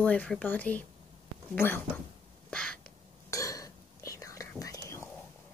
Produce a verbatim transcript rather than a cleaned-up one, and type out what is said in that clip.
Hello everybody, welcome back to another video.